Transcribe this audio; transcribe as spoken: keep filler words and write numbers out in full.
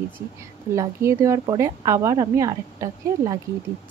দিয়েছি। তো লাগিয়ে দেওয়ার পরে আবার আমি আরেকটাকে লাগিয়ে দিচ্ছি।